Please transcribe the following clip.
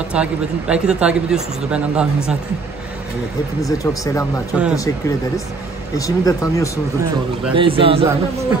Takip edin. Belki de takip ediyorsunuzdur. Benden daha ünlü zaten. Evet, hepinize çok selamlar. Çok teşekkür ederiz. Eşimi de tanıyorsunuzdur çoğunuz belki. Beyza Hanım.